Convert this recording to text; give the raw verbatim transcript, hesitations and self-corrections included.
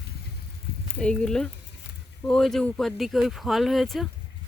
এইগুলো ওই যে উপর দিকে ওই ফল হয়েছে।